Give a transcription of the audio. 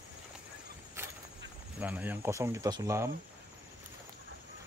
Nah, yang kosong kita sulam.